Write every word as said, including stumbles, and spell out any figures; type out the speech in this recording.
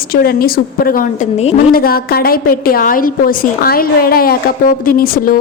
చూడండి, సూపర్ గా ఉంటుంది. ముందుగా కడాయి పెట్టి ఆయిల్ పోసి, ఆయిల్ వేడయ్యాక పోపు దినుసులు.